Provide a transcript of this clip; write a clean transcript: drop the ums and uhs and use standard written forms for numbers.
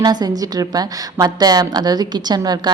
நான் செஞ்சிட்ருப்பேன். மற்ற அதாவது கிச்சன் ஒர்க்காக.